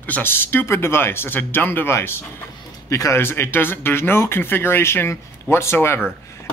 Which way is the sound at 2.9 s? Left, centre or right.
Left.